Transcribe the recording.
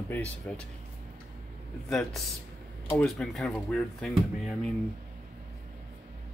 Base of it. That's always been kind of a weird thing to me. I mean,